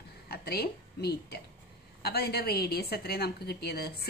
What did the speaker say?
അത്രയും മീറ്റർ. അപ്പോൾ അതിന്റെ റേഡിയസ് എത്രയും നമുക്ക് കിട്ടിയത്?